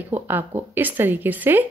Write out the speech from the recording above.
को आपको इस तरीके से।